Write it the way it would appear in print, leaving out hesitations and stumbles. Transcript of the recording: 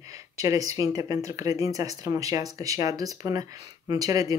cele sfinte pentru credința strămoșească și a adus până în cele din